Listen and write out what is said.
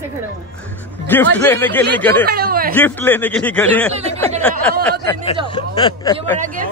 Gift लेने के लिए खड़े, गिफ्ट लेने के लिए खड़े हैं। ये बड़ा।